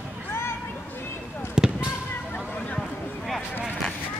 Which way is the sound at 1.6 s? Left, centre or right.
Centre.